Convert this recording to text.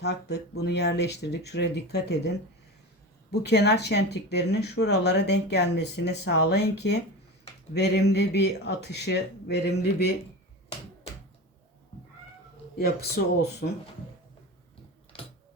Taktık. Bunu yerleştirdik. Şuraya dikkat edin. Bu kenar çentiklerinin şuralara denk gelmesini sağlayın ki verimli bir atışı, verimli bir yapısı olsun.